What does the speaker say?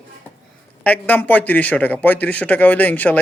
একদম 3500 টাকা। 3500 টাকা হইলে ইনশাল্লাহ।